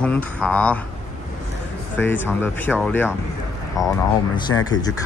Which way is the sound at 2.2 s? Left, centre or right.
Centre.